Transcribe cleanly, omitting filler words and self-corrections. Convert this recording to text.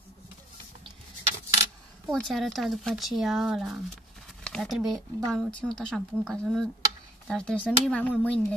Poți arăta după aceea ăla. Dar trebuie banul ținut așa în pumn ca să nu. Dar trebuie să miști mai mult mâinile.